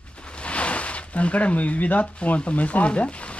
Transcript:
ನನ್ನ ಕಡೆ ವಿದಾತ್ ಅಂತ ಮೆಷಿನ್ ಇದೆ.